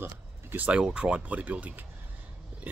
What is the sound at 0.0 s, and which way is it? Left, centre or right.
Speech, right.